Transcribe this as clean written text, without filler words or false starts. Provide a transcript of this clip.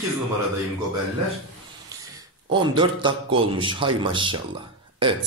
8 numaradayım gobeller. 14 dakika olmuş. Hay maşallah. Evet.